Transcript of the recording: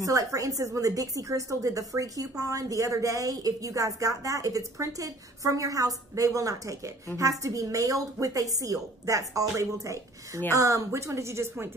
So like, for instance, when the Dixie Crystal did the free coupon the other day, if you guys got that, if it's printed from your house, they will not take it. Has to be mailed with a seal. That's all they will take. Yeah. Which one did you just point to?